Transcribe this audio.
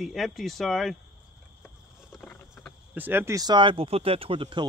The empty side, this empty side, we'll put that toward the pillow.